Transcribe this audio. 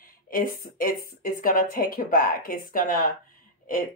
It's gonna take you back. It's gonna it.